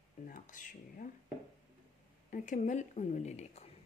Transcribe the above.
ناقص شوية، نكمل ونولي لكم.